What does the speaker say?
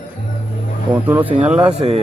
Como tú lo señalas,